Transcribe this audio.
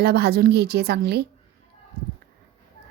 भाजून घ्यायची आहे चांगली.